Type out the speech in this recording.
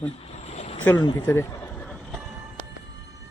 চলুন ভিতরে।